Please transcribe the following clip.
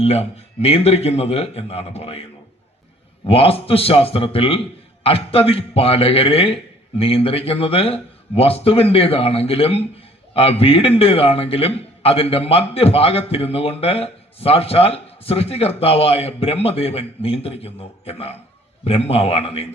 എല്ലാം നിയന്ത്രിക്കുന്നത് എന്നാണ് പറയുന്നത്. വാസ്തുശാസ്ത്രത്തിൽ അഷ്ടദിക്പാലകരെ നിയന്ത്രിക്കുന്നത് വസ്തുവിന്റെതാണെങ്കിലും ആ വീടിന്റെതാണെങ്കിലും അതിന്റെ മധ്യഭാഗത്തിരുന്നു കൊണ്ട് സാക്ഷാൽ സൃഷ്ടികർത്താവായ ബ്രഹ്മദേവൻ നിയന്ത്രിക്കുന്നു എന്നാണ്. ബ്രഹ്മാവാണ് നിയന്ത്രിക്കുന്നത്.